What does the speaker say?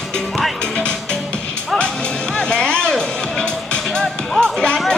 แถว อย่า